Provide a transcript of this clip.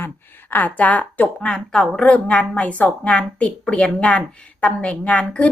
อาจจะจบงานเก่าเริ่มงานใหม่สอบงานติดเปลี่ยนงานตำแหน่งงานขึ้น